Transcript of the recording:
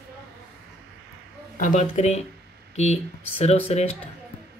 अब बात करें कि सर्वश्रेष्ठ।